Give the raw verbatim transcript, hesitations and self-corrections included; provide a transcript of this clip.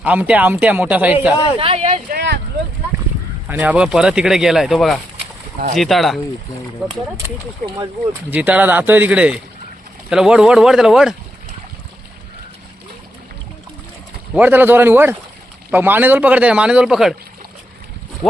आमट्या आमट्या मोठ्या साईजचा. आणि हा बघा, परत तिकडे गेलाय तो बघा जिताडा. जिताडा जातोय तिकडे. त्याला वड वड वड, त्याला वड वड, त्याला जोराने वड. मानेजोल पकड, त्याला मानेजोल पकड.